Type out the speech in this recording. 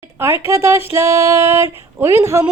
Arkadaşlar, oyun hamuru.